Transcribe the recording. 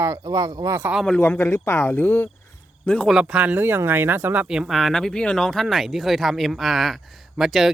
ว่าเขาเอามารวมกันหรือเปล่าหรือคนละพันหรือยังไงนะสำหรับ MR นะพี่ๆน้องๆท่านไหนที่เคยทำ MR มาเจอ